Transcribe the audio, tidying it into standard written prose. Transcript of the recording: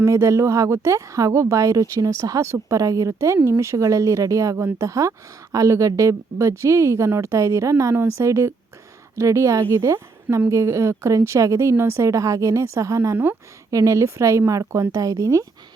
ಸಮಯದಲ್ಲೂ ಆಗುತ್ತೆ ಹಾಗೂ ಬಾಯಿ ರುಚಿನೂ ಸಹ ಸೂಪರಾಗಿರುತ್ತೆ. ನಿಮಿಷಗಳಲ್ಲಿ ರೆಡಿ ಆಗುವಂತಹ ಆಲೂಗಡ್ಡೆ ಬಜ್ಜಿ ಈಗ ನೋಡ್ತಾ ಇದ್ದೀರಾ. ನಾನು ಒಂದು ಸೈಡ್ ರೆಡಿ ಆಗಿದೆ, ನಮಗೆ ಕ್ರಂಚಿ ಆಗಿದೆ. ಇನ್ನೊಂದು ಸೈಡ್ ಹಾಗೇ ಸಹ ನಾನು ಎಣ್ಣೆಯಲ್ಲಿ ಫ್ರೈ ಮಾಡ್ಕೊತಾ ಇದ್ದೀನಿ.